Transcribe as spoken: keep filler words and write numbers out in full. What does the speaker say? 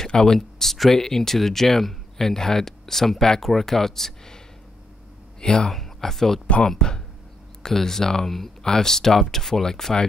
I went straight into the gym and had some back workouts. Yeah, I felt pump because um, I've stopped for like five.